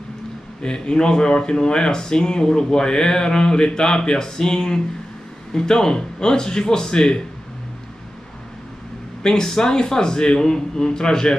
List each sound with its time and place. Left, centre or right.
0.6 s a man's voice: left
9.2 s a man's voice: centre